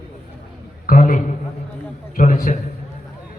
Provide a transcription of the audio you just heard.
কালে চলেছেন।